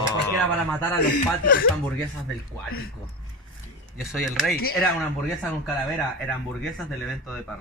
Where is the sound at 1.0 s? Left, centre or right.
Left.